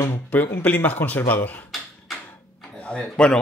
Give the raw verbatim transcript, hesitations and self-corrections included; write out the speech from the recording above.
Un, un pelín más conservador. A ver. Bueno.